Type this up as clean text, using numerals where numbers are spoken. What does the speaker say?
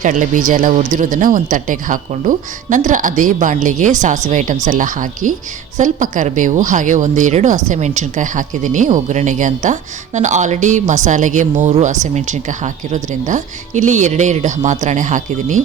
ಕಡಲೆ ಬೀಜ ಎಲ್ಲ ಹುರಿದಿರೋದನ್ನು ಒಂದು ತಟ್ಟೆಗೆ ಹಾಕ್ಕೊಂಡು ನಂತರ ಅದೇ ಬಾಣಲಿಗೆ ಸಾಸಿವೆ ಐಟಮ್ಸ್ ಎಲ್ಲ ಹಾಕಿ ಸ್ವಲ್ಪ ಕರಿಬೇವು ಹಾಗೆ ಒಂದು ಎರಡು ಹಸಿಮೆಣ್ಸಿನ್ಕಾಯಿ ಹಾಕಿದ್ದೀನಿ ಒಗ್ಗರಣೆಗೆ ಅಂತ. ನಾನು ಆಲ್ರೆಡಿ ಮಸಾಲೆಗೆ 3 ಹಸಿಮೆಣ್ಸಿನ್ಕಾಯಿ ಹಾಕಿರೋದ್ರಿಂದ ಇಲ್ಲಿ ಎರಡೇ ಎರಡು ಮಾತ್ರನೇ ಹಾಕಿದ್ದೀನಿ.